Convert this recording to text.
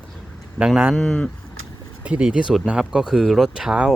ดังนั้น ที่ดีที่สุดนะครับก็คือรดเช้า